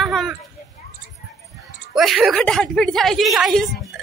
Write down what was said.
हम को डांट पिट जाएगी गाइस।